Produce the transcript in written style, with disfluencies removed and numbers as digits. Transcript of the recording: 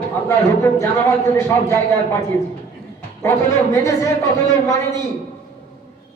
আল্লাহর হুকুম জানাবার জন্য সব জায়গায় পাঠিয়েছে। কত লোক মেনেছে, কত লোক মানেনি।